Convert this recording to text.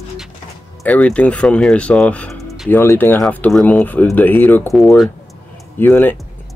Everything from here is off. The only thing I have to remove is the heater core unit.